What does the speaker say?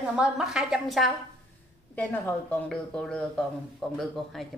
Mới mất 200 sao? Cái nó thôi con đưa cô, đưa con đưa cô 200.